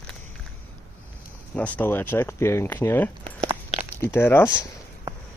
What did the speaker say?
Na stołeczek, pięknie. I teraz?